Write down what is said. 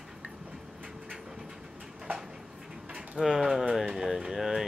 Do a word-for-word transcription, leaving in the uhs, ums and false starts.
Ay, ay, ay.